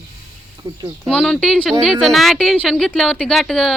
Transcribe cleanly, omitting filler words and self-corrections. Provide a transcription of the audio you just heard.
कुठं काय? म्हणून टेन्शन घ्यायचं नाही. टेन्शन घेतल्यावरती गाठ.